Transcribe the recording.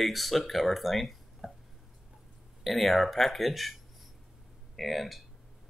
Slipcover thing in our package, and